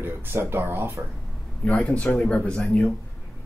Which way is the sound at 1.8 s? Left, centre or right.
Centre.